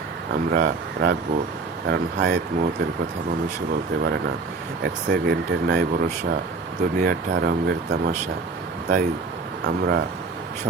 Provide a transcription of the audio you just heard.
আমরা রাখবো, কারণ হায়াত মৌতের কথা মানুষে বলতে পারে না। এক সেকেন্ডের নাই ভরসা, দুনিয়াটা রঙের তামাশা। তাই আমরা।